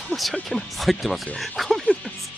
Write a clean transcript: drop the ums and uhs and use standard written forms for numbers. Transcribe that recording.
申し訳ないです。入ってますよ。ごめんなさい。